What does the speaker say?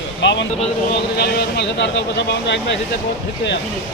52 49 48 50 52 60 62 70 70.